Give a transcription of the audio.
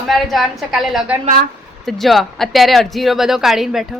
અમારે જવાનું છે કાલે લગ્નમાં. તો જો અત્યારે અરજીરો બધો કાઢીને બેઠો.